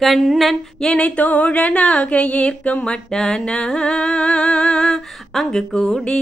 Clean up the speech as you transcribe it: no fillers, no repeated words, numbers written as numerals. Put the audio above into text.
கண்ணன் என்னை தோழனாக ஏற்க மாட்டானா? அங்கு கூடி.